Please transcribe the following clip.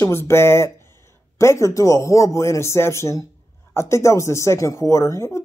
It was bad. Baker threw a horrible interception. I think that was the second quarter.